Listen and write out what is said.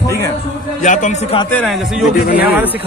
ठीक है, या तो हम सिखाते रहें, जैसे योगी जी हैं हमारे।